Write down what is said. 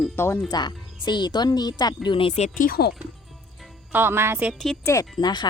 ต้นจ้ะ4ต้นนี้จัดอยู่ในเซตที่ 6 ต่อมาเซตที่ 7 นะคะ